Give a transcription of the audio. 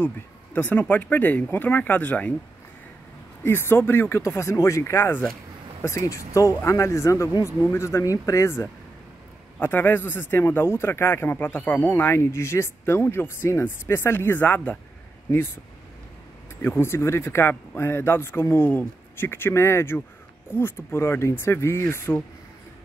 Então você não pode perder, encontro marcado já, hein? E sobre o que eu estou fazendo hoje em casa, é o seguinte, estou analisando alguns números da minha empresa. Através do sistema da Ultracar, que é uma plataforma online de gestão de oficinas especializada nisso. Eu consigo verificar dados como ticket médio, custo por ordem de serviço,